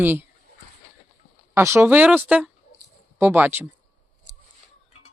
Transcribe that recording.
А що виросте? Побачимо.